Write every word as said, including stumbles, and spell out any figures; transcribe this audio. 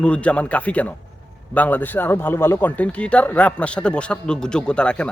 নুরুজ্জামান কাফি কেন? বাংলাদেশের আরো ভালো ভালো কন্টেন্ট ক্রিয়েটাররা আপনার সাথে বসার যোগ্যতা রাখে না।